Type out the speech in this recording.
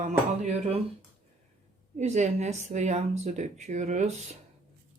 Alıyorum. Üzerine sıvı yağımızı döküyoruz.